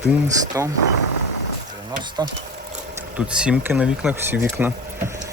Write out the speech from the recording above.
1, 100, 90. Тут сімки на вікнах, всі вікна.